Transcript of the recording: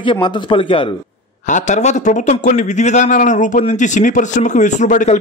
మద్దతు పలికారు. ఆ తర్వాత ప్రభుత్వం కొన్ని విధి విధానాలను రూపొందించి సినీ పరిశ్రమకు వెసులుబాటు.